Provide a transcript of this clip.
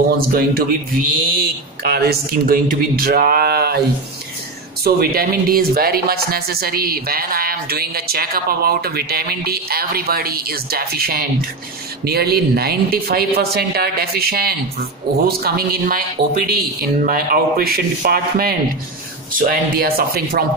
Bones going to be weak, our skin going to be dry. So vitamin D is very much necessary. When I am doing a checkup about a vitamin D, everybody is deficient. Nearly 95% are deficient who's coming in my OPD, in my outpatient department. So, and they are suffering from